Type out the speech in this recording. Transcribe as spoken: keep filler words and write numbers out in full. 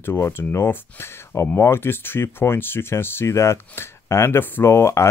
Toward the north. I mark these three points, you can see that, and the flow.